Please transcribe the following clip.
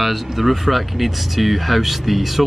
As the roof rack needs to house the solar